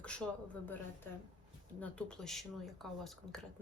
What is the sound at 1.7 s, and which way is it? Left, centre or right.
Speech, centre.